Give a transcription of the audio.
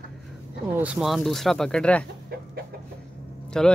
वो उस्मान दूसरा पकड़ रहा है। चलो।